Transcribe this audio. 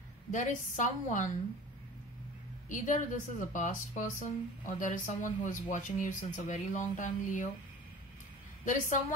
There is someone, either this is a past person or there is someone who is watching you since a very long time, Leo. There is someone.